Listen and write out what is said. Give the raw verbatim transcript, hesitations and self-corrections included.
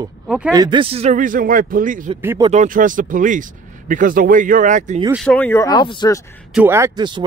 Okay. This is the reason why police people don't trust the police, because the way you're acting, you're showing your No. officers to act this way.